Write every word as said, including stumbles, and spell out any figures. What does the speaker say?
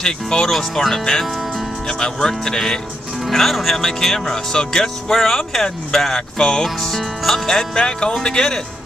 Take photos for an event at my work today, and I don't have my camera. So guess where I'm heading back, folks? I'm heading back home to get it.